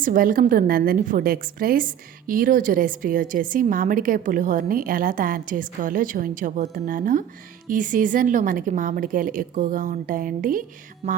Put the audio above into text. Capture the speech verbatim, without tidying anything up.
Welcome to Nandini Food Express. ఈరోజు recipe వచ్చేసి మామిడికాయ పులిహోరని ఎలా తయారు చేసుకోవాలో చూపించబోతున్నాను. ఈ సీజన్లో మనకి మామిడికాయలు ఎక్కువగా ఉంటాయండి. మా.